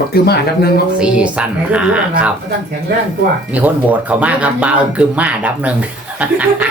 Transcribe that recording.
คือมาอันดับหนึ่งเนาะ ซีซั่น 5 ครับ ตั้งแข็งแรงตัว มีคนโหวตเข้ามาครับ บ่าวกึมมาอันดับหนึ่ง